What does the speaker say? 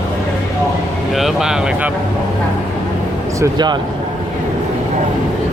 เยอะมากเลยครับ สุดยอด